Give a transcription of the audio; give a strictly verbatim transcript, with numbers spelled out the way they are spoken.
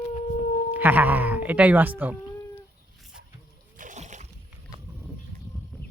হ্যাঁ হ্যাঁ, এটাই বাস্তব।